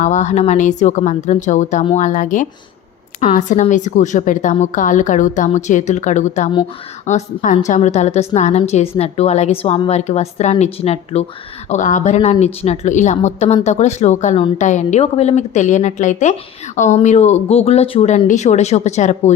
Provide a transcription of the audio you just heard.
ఆవాహనం అనేసి ఒక మంత్రం చదువుతాము. అలాగే ఆసనం వేసి కూర్చోపెడతాము, కాళ్ళు కడుగుతాము, చేతులు కడుగుతాము, పంచామృతాలతో స్నానం చేసినట్టు, అలాగే స్వామివారికి వస్త్రాన్ని ఇచ్చినట్లు, ఒక ఆభరణాన్ని ఇచ్చినట్లు, ఇలా మొత్తం అంతా కూడా శ్లోకాలు ఉంటాయండి. ఒకవేళ మీకు తెలియనట్లయితే మీరు గూగుల్లో చూడండి షోడశోపచార పూజ.